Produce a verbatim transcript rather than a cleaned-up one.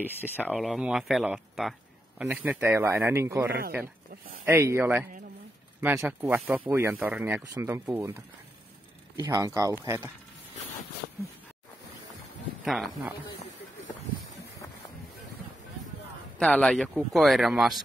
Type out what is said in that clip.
Hississä olo mua pelottaa. Onneksi nyt ei olla enää niin korkealla. Ei ole. Mä en saa kuvattua Puijon tornia, kun se on ton puun takana. Ihan kauheeta. Täällä on. Täällä on joku koiramaska.